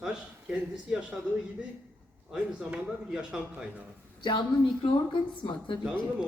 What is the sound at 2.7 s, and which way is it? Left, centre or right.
Speech, centre.